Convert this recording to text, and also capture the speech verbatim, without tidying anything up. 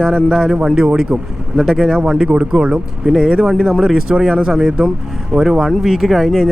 ഞാൻ എന്തായാലും വണ്ടി ഓടിക്കും, എന്നിട്ടൊക്കെ ഞാൻ വണ്ടി കൊടുക്കുകയുള്ളൂ. പിന്നെ ഏത് വണ്ടി നമ്മൾ റീസ്റ്റോർ ചെയ്യാനും സമയത്തും ഒരു വൺ വീക്ക് കഴിഞ്ഞ് കഴിഞ്ഞാൽ.